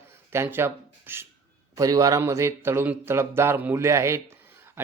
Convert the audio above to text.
त्यांच्या परिवारामध्ये तरुण तडफदार मुले आहेत.